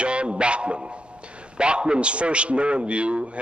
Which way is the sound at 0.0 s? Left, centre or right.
Right.